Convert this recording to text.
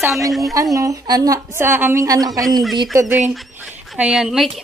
Sa aming anak ay nandito din. Ayan, may